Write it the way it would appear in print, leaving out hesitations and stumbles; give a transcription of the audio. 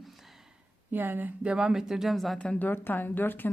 Yani devam ettireceğim zaten 4 tane 4 kenar.